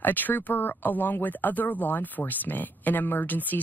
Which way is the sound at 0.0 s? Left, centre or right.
Left.